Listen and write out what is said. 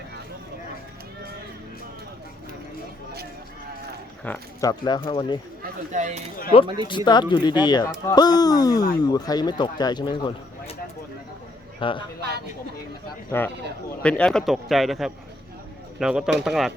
ฮะจัดแล้วฮะวันนี้ ใครสนใจ รถสตาร์ทอยู่ดีๆอ่ะปื้อใครไม่ตกใจใช่ไหมทุกคน ฮะ ฮะเป็นแอดก็ตกใจนะครับ เราก็ต้องตั้งหลัก